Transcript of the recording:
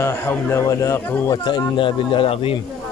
لا حول ولا قوة إلا بالله العظيم.